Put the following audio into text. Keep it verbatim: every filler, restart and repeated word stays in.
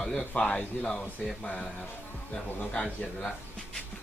เลือกไฟล์ที่เราเซฟมานะครับแต่ผมต้องการเขียนไปแล้ว